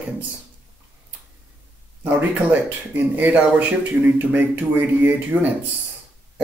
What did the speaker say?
Now recollect, in 8-hour shift you need to make 288 units.